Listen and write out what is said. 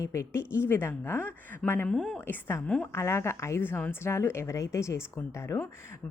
పెట్టి ఈ విధంగా మనము ఇస్తాము. అలాగా 5 సంవత్సరాలు ఎవరైతే చేసుకుంటారో.